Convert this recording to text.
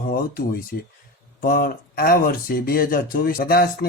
આવતું હોય છે. પણ આ વર્ષે 2024 કદાચ ને.